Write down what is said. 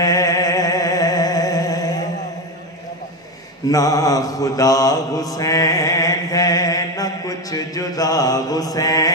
ना खुदा हुसैन है ना कुछ जुदा हुसैन।